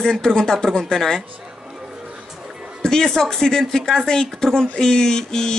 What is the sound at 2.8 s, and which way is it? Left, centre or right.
Speech, centre.